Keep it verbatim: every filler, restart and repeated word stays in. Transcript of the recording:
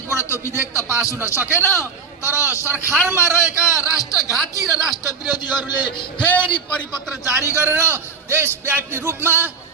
त्यो विधेयक त पास हुन सकेन, तर सरकारमा रहेका राष्ट्रघाती र राष्ट्र विरोधीहरूले फेरि परिपत्र जारी गरेर देशव्यापी रूपमा।